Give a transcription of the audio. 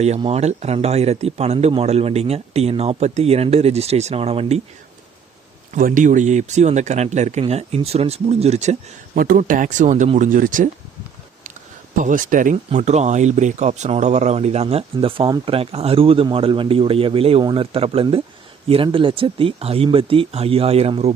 Model 2012 model வண்டிங்க. TN 42 registration ஆன வண்டி. வண்டியுடைய எஃப்சி வந்து கரண்ட்டில் இருக்குங்க. இன்சூரன்ஸ் முடிஞ்சிருச்சு மற்றும் டேக்ஸும் வந்து முடிஞ்சிருச்சு. பவர் ஸ்டேரிங் மற்றும் ஆயில் பிரேக் ஆப்ஷனோட வர்ற வண்டி தாங்க. இந்த form track 60 model வண்டியுடைய விலை ஓனர் தரப்புலேருந்து 2,55,000 ரூபாய்.